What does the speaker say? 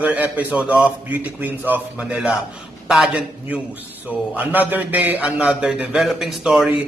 Episode of Beauty Queens of Manila Pageant News. So, another day, another developing story.